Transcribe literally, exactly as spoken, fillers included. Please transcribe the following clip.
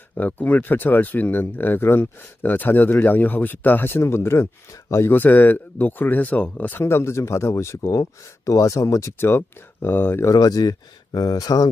어, 꿈을 펼쳐갈 수 있는 에, 그런 어, 자녀들을 양육하고 싶다 하시는 분들은 아, 이곳에 노크를 해서 어, 상담도 좀 받아보시고 또 와서 한번 직접 어, 여러 가지 어, 상황.